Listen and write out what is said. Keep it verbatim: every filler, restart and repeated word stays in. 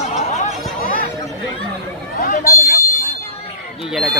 Như vậy là.